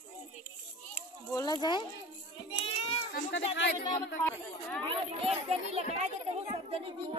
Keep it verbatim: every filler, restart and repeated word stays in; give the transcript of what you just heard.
बोला जाए। हमका दिखाई दो, हमका। एक जनी लगा दे कहूँ सब जनी।